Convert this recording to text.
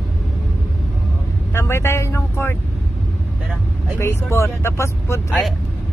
Tambay tayo ng court. Tara. Ay, may Baseball. court yan. Tapos food trip. Ay,